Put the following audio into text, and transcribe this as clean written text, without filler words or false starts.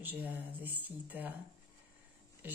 Že zjistíte,